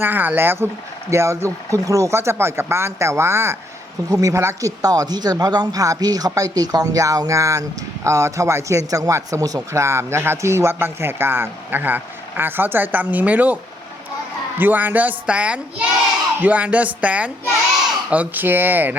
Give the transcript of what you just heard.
อาหารแล้วเดี๋ยวคุณครูก็จะปล่อยกลับบ้าน แต่ว่าคุณครูมีภารกิจต่อที่จะต้องพาพี่เขาไปตีกลองยาวงาน ถวายเทียนจังหวัดสมุทรสงครามนะคะ ที่วัดบางแคกลางนะคะเข้าใจตามนี้ไหมลูก You understand? You understand? โอเค.